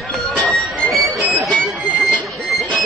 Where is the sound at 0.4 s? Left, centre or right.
Centre.